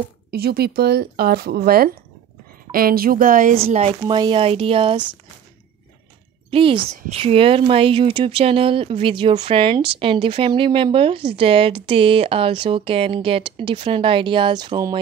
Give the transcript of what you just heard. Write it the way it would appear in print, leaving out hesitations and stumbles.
You people are well and you guys like my ideas. Please share my YouTube channel with your friends and the family members that they also can get different ideas from my.